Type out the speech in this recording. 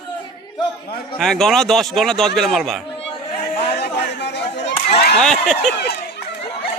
হ্যাঁ, গণ 10, গণ 10 বেলা মারবা।